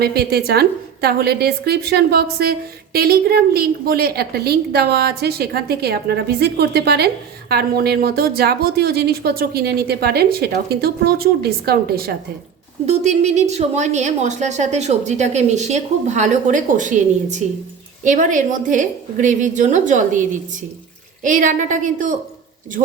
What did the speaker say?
পেতে চান তাহলে ডেসক্রিপশন বক্সে টেলিগ্রাম লিঙ্ক বলে একটা লিঙ্ক দেওয়া আছে, সেখান থেকে আপনারা ভিজিট করতে পারেন আর মনের মতো যাবতীয় জিনিসপত্র কিনে নিতে পারেন, সেটাও কিন্তু প্রচুর ডিসকাউন্টের সাথে। 2-3 মিনিট সময় নিয়ে মশলার সাথে সবজিটাকে মিশিয়ে খুব ভালো করে কষিয়ে নিয়েছি। এবার এর মধ্যে গ্রেভির জন্য জল দিয়ে দিচ্ছি। এই রান্নাটা কিন্তু